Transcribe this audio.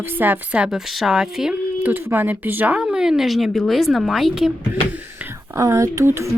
Все в себе в шафі. Тут в мене піжами, нижня білизна, майки. Тут в